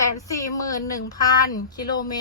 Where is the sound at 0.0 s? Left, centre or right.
Centre.